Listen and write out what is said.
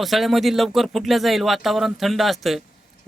पावसाळ्यामध्ये लवकर फुटल्या जाईल, वातावरण थंड असतं.